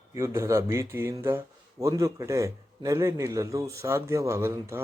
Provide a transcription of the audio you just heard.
ಯುದ್ಧದ ಭೀತಿಯಿಂದ ಒಂದು ಕಡೆ ನೆಲೆ ನಿಲ್ಲಲು ಸಾಧ್ಯವಾಗದಂತಹ.